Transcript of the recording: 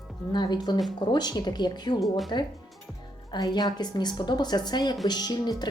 Навіть вони вкорочені, такі як кюлоти. Якість мені сподобалася. Це якби щільний.